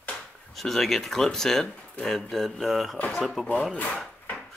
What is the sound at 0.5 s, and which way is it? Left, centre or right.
Speech, centre.